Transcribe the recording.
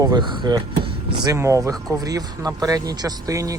Зимових коврів на передній частині.